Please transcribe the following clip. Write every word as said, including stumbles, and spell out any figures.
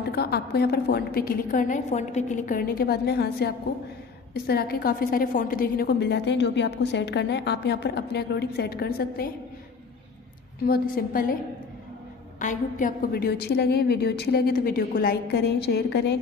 का आपको यहाँ पर फ़ॉन्ट पे क्लिक करना है। फ़ॉन्ट पे क्लिक करने के बाद में यहाँ से आपको इस तरह के काफ़ी सारे फ़ॉन्ट देखने को मिल जाते हैं। जो भी आपको सेट करना है आप यहाँ पर अपने अकॉर्डिंग सेट कर सकते हैं। बहुत ही सिंपल है। I hope कि आपको वीडियो अच्छी लगे। वीडियो अच्छी लगे तो वीडियो को लाइक करें, शेयर करें।